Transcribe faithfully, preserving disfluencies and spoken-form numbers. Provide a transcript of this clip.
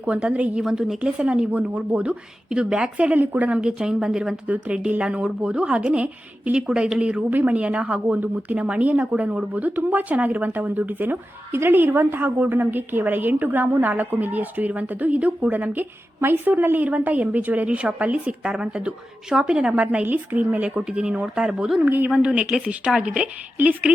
ಅಂತಂದ್ರೆ ಈ ಒಂದು ನೆಕ್ಲೆಸ್ ಅನ್ನ ನೀವು ನೋಡ್ಬೋದು. ಇದು ಬ್ಯಾಕ್ ಸೈಡ್ ಅಲ್ಲಿ ಕೂಡ ನಮಗೆ ಚೈನ್ ಬಂದಿರುವಂತದ್ದು, ಥ್ರೆಡ್ ಇಲ್ಲ, ನೋಡ್ಬೋದು. ಹಾಗೇನೆ ಇಲ್ಲಿ ಕೂಡ ಇದರಲ್ಲಿ ರೂಬಿ ಮಣಿಯನ್ನ ಹಾಗೂ ಒಂದು ಮುತ್ತಿನ ಮಣಿಯನ್ನ ಕೂಡ ನೋಡ್ಬೋದು. ತುಂಬಾ ಚೆನ್ನಾಗಿರುವಂತಹ ಒಂದು ಡಿಸೈನು. ಇದರಲ್ಲಿ ಇರುವಂತಹ ಗೋಲ್ಡ್ ನಮಗೆ ಕೇವಲ ಎಂಟು ಗ್ರಾಮು ನಾಲ್ಕು ಮಿಲಿಯಷ್ಟು ಇರುವಂತದ್ದು. ಇದು ಕೂಡ ನಮಗೆ ಮೈಸೂರಿನಲ್ಲಿ ಇರುವಂತಹ M B jewellery shop ಅಲ್ಲಿ ಸಿಗ್ತಾ ಇರುವಂತದ್ದು. ಶಾಪಿನ ನಂಬರ್ನ ಇಲ್ಲಿ ಸ್ಕ್ರೀನ್ ಮೇಲೆ ಕೊಟ್ಟಿದ್ದೀನಿ, ನೋಡ್ತಾ ಇರಬಹುದು. ನಿಮಗೆ ಈ ಒಂದು ನೆಕ್ಲೆಸ್ ಇಷ್ಟ ಆಗಿದ್ರೆ ಇಲ್ಲಿ ಸ್ಕ್ರೀನ್.